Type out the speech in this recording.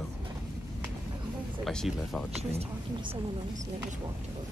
Like she left out the She was thing. talking to someone else and they just walked out.